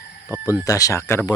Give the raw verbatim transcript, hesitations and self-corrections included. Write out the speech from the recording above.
Papunta sa Carbon.